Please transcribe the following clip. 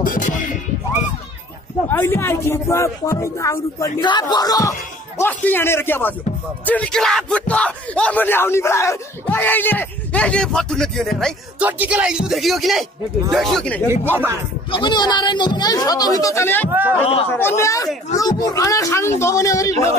अहिले आइपुग्यो, पराउन आउनु पर्ने। अस्ति यहाँनिर के भयो? चिन्किला बुद्ध आउने आउने बेला अहिले फतुन दियो नि है। चट्टीकेलाई हिजो देखियो कि नै? देखियो कि नै? त्यो पनि हो नारायण भवन है, सतभित्र चले। राणा शासन भवन।